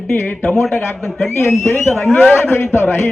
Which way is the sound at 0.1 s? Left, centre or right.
Left.